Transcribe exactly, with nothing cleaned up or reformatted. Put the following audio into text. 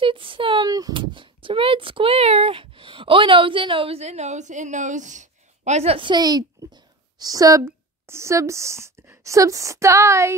It's, um, it's a red square. Oh, it knows, it knows, it knows, it knows. Why does that say sub, sub, sub, sty?